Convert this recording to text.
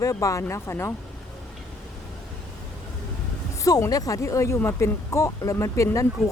เวอร์บานนะคะเนาะ สูงเนี่ยค่ะ ที่เอื้อยอยู่มันเป็นเกาะ แล้วมันเป็นนั่นภู